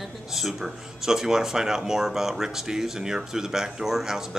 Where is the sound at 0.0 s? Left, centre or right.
Centre.